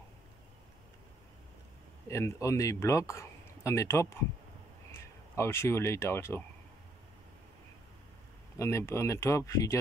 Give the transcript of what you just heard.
And on the block on the top, I'll show you later also. On the top, you just